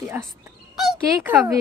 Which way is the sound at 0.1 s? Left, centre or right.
Centre.